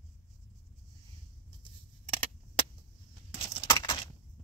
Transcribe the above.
(no speech)